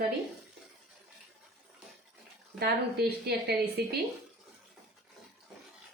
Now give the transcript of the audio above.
দারুণ টেস্টি একটা রেসিপি।